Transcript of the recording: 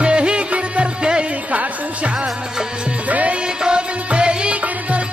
थे ही गिरधर थे ही खाटू श्याम जी। थे ही गोविंद थे ही गिरधर।